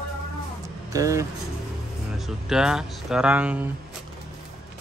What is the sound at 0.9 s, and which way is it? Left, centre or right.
Speech, centre.